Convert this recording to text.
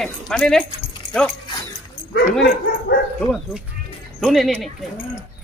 มานี่นี่ ดู ดูนี่ ดู ดู ดูนี่ นี่ นี่